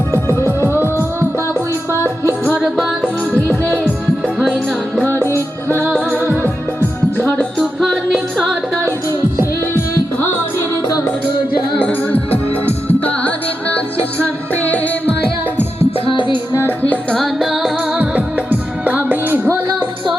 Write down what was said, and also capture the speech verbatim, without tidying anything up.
ও বাবুই পাখি ঘর বান্ধিলে হয় না ঘরে ঠাঁই, ঝড় তুফানে কাটাই রে সে ঘরের দরজা। পারে না সে সারতে মায়া, ছাড়ে না ঠিকানা। আমি হলাম।